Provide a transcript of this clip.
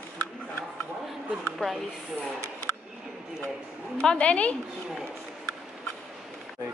Good price. Found any?